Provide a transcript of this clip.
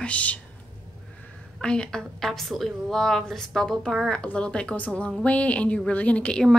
I absolutely love this BaubleBar. A little bit goes a long way, and you're really going to get your